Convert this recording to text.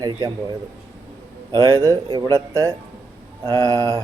കഴിക്കാൻ പോയത്. അതായത് ഇവിടുത്തെ.